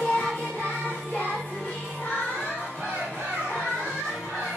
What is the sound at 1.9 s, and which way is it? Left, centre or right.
Music, left.